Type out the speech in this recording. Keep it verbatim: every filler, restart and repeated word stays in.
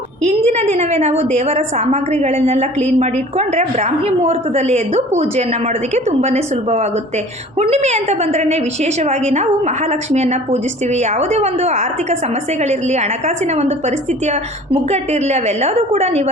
ಇಂದಿನ ದಿನವೇ ನಾವು ದೇವರ ಸಾಮಗ್ರಿಗಳನ್ನೆಲ್ಲ ಕ್ಲೀನ್ ಮಾಡಿ ಇಟ್ಕೊಂಡ್ರೆ ಬ್ರಾಹ್ಮಿ ಮುಹೂರ್ತದಲ್ಲಿ ಎದ್ದು ಪೂಜೆಯನ್ನು ಮಾಡೋದಕ್ಕೆ ತುಂಬಾನೇ ಸುಲಭವಾಗುತ್ತೆ. ಹುಣ್ಣಿಮೆ ಅಂತ ಬಂದ್ರೇ ವಿಶೇಷವಾಗಿ ನಾವು ಮಹಾಲಕ್ಷ್ಮಿಯನ್ನು ಪೂಜಿಸ್ತೀವಿ. ಯಾವುದೇ ಒಂದು ಆರ್ಥಿಕ ಸಮಸ್ಯೆಗಳಿರಲಿ, ಹಣಕಾಸಿನ ಒಂದು ಪರಿಸ್ಥಿತಿಯ ಮುಗ್ಗಟ್ಟಿರಲಿ, ಅವೆಲ್ಲವೂ ಕೂಡ.